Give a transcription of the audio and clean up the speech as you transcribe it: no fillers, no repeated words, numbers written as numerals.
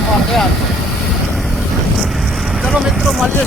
ચલો મિત્રો, મળીએ.